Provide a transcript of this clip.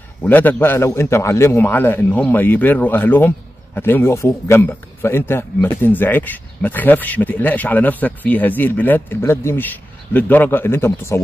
ولادك بقى لو انت معلمهم على ان هم يبروا أهلهم هتلاقيهم يقفوا جنبك. فانت ما تنزعجش، ما تخافش، ما تقلقش على نفسك في هذه البلاد. البلاد دي مش للدرجة اللي انت متصورها.